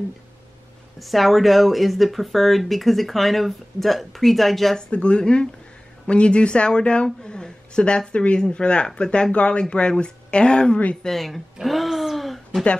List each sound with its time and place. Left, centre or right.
0.9 s speech: centre
4.7 s speech: left
7.2 s a sound: left
8.1 s speech: left
11.1 s speech: centre
11.6 s a sound: centre